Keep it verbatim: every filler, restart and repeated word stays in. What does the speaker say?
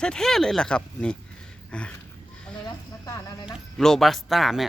แท้ๆเลยล่ะครับนี่ อะไรนะน้ำตาลอะไรนะ โรบัสต้าแม่